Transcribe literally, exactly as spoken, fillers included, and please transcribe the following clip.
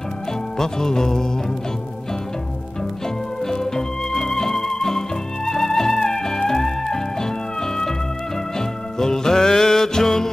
Buffalo. The legend.